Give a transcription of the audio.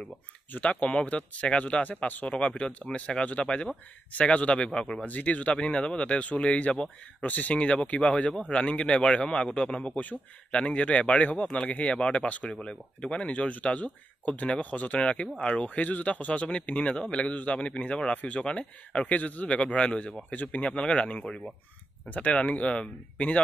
জোতা কমৰ ভিতৰত চেগা জোতা আছে, 500 টকাৰ ভিতৰত আপুনি চেগা জোতা পাই যাব। চেগা জোতা ব্যৱহাৰ কৰিব, যি টি জোতা পিন্ধি নাযাব, যাতে চুল এৰি যাব, ৰছী ছিঙি যাব, কিবা হৈ যাব। ৰানিং কিন্তু এবাৰেই হয়, মই আগতেও আপোনালোকক কৈছোঁ, ৰানিং যিহেতু এবাৰেই হ'ব, আপোনালোকে সেই এবাৰতে পাছ কৰিব লাগিব। সেইটো কাৰণে নিজৰ জোতাযোৰ খুব ধুনীয়াকৈ সযতনে ৰাখিব আৰু সেইযোৰ জোতা সচৰাচৰ আপুনি পিন্ধি নাযাব, বেলেগ এযোৰ জোতা আপুনি পিন্ধি যাব ৰাফ ইউজৰ কাৰণে, আৰু সেই জোতাযোৰ বেগত ভৰাই লৈ যাব, সেইযোৰ পিন্ধি আপোনালোকে ৰানিং কৰিব, যাতে ৰানিং পিন্ধি যাওঁ।